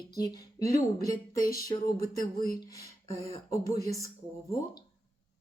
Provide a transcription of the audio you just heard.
Які люблять те, що робите ви, обов'язково.